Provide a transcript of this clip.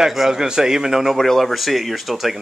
Exactly. I was going to say, even though nobody will ever see it, you're still taking